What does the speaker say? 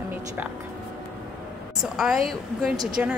Meet you back. So I'm going to